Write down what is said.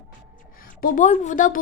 По-моєму, вона була.